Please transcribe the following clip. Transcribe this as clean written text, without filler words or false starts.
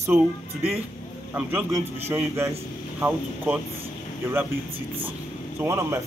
So today I'm just going to be showing you guys how to cut a rabbit teeth. So one of my